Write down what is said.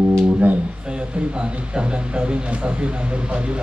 Tunai. Saya terima nikah dan kawinnya Safina Nurfadila.